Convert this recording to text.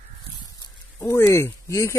ओए ये क्या?